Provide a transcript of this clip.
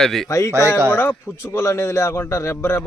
పై కాయ కూడా పుచ్చుకోలు అనేది లేకుండా రెబ్బ రెబ్బ.